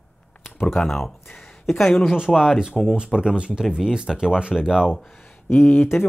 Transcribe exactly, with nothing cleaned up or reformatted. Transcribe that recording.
pro canal. E caiu no Jô Soares com alguns programas de entrevista que eu acho legal. E teve